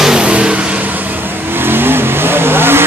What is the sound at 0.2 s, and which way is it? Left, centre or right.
Vehicle, right.